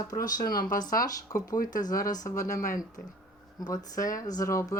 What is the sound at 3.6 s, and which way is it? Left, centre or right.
Speech, left.